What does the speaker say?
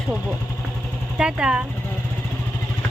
শোবো। টাটা।